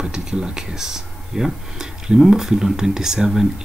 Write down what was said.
Particular case. Yeah, remember field 127.